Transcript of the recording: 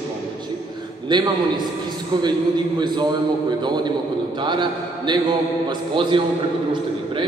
Pomoći. Nemamo ni spiskove ljudi koje zovemo, koje dovodimo kod notara, nego vas pozivamo preko društvenih